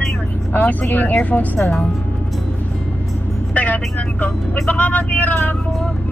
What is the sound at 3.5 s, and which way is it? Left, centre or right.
Speech, left.